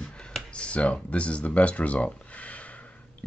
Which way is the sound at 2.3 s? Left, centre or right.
Left.